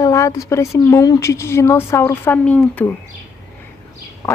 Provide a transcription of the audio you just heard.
Atropelados por esse monte de dinossauro faminto.